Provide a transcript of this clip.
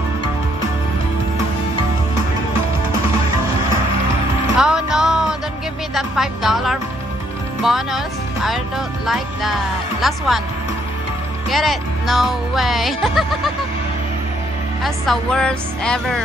Oh no, don't give me that $5 bonus. I don't like that. Last one. Get it? No way. That's the worst ever.